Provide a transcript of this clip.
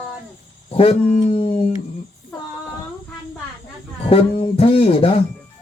คุณ 2,000 บาทนะคะ คุณพี่เนาะ